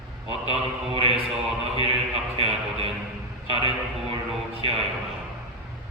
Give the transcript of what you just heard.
어떤 고을에서 너희를 박해하거든 다른 고을로 피하여라.